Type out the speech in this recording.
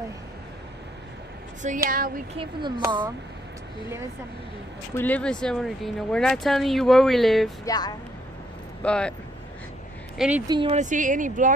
So yeah, we came from the mall. We live in San Bernardino. We live in San Bernardino. We're not telling you where we live. Yeah. But anything you want to see, any vlog.